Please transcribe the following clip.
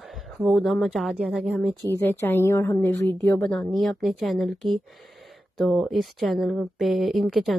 वो उधम मचा दिया था कि हमें चीज़ें चाहिए और हमने वीडियो बनानी है अपने चैनल की। तो इस चैनल पे, इनके चैनल।